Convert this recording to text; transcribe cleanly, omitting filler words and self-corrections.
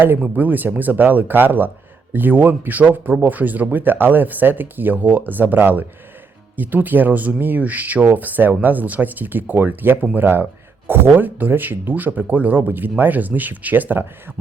Далі ми билися, ми забрали Карла. Ліон пішов, пробував щось зробити, але все-таки його забрали. І тут я розумію, що все, у нас залишається тільки Кольт. Я помираю. Кольт, до речі, дуже прикольно робить. Він майже знищив Честера.